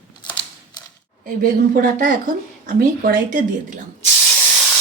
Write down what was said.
এই বেগুন পোড়াটা এখন আমি কড়াইতে দিয়ে দিলাম।